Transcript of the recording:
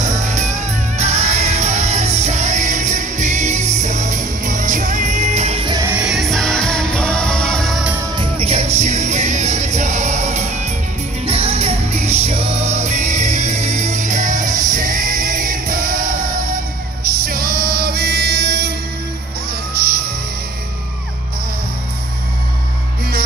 I was trying to be someone. I played my part and kept you in the dark. Now let me show you the shape of, show you the shape of my.